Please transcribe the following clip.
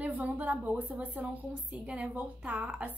Levando na bolsa você não consiga, né, voltar a